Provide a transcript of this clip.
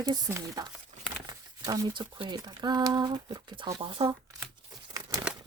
하겠습니다. 따미초코에다가 이렇게 접어서.